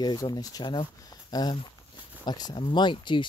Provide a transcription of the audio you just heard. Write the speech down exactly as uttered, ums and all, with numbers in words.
On this channel. Um, like I said, I might do